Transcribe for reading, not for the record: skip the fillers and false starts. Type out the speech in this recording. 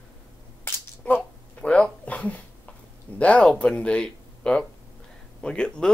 Oh, well, that opened it up. We'll get a little.